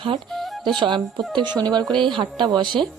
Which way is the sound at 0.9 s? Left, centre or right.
Right.